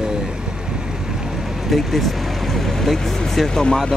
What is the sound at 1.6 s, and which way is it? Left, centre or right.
Speech, centre.